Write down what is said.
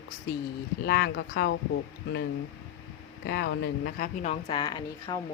64 ล่างก็เข้า 61 91 นะคะ พี่น้องจ๋าอันนี้เข้าหมด